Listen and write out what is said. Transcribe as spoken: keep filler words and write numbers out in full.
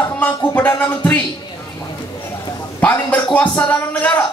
Pemangku Perdana Menteri paling berkuasa dalam negara.